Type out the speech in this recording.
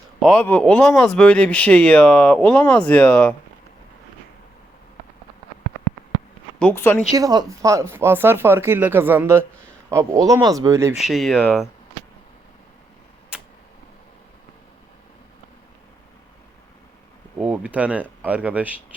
Abi olamaz böyle bir şey ya. Olamaz ya. 92 hasar farkıyla kazandı. Abi olamaz böyle bir şey ya. O bir tane arkadaş.